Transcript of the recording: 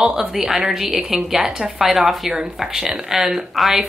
All of the energy it can get to fight off your infection. And I